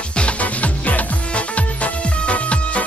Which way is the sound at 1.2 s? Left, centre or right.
Left.